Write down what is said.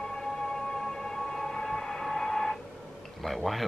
Like, why?